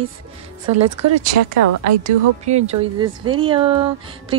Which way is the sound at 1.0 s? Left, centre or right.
Right.